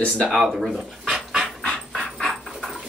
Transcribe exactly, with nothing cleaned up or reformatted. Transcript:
This is the algorithm.